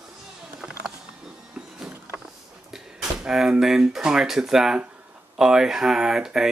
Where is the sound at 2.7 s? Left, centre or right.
Centre.